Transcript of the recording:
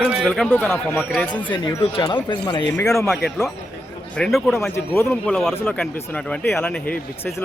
Friends, welcome to Gana Pharma Creations and YouTube channel. Friends, మన ఎమ్మిగనూరు మార్కెట్లో రెండు కూడా మంచి గోధుమ పూల వరుసలో కనిపిస్తున్నటువంటి అలానే హెవీ బిగ్ సైజులో.